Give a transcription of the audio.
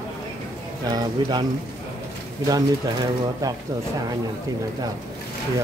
We don't need to have a doctor sign and thing like that. We